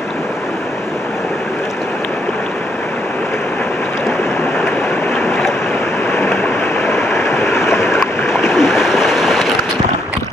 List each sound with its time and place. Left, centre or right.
6.1 s vehicle: left
6.9 s stream: left
8.5 s a sound: centre